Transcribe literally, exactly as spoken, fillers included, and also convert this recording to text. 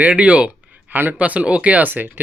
Radio hundred percent okay আছে।